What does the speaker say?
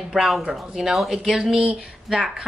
Brown girls, you know? It gives me that